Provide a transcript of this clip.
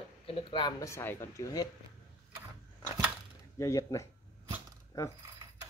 Cái nước ram nó xài còn chưa hết. Dây dịch này.